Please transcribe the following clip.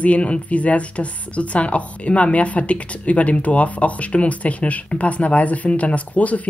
Sehen und wie sehr sich das sozusagen auch immer mehr verdickt über dem Dorf, auch stimmungstechnisch. Und passenderweise findet dann das große